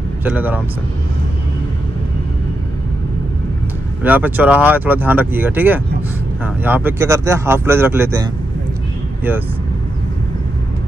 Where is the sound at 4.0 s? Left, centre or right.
Centre.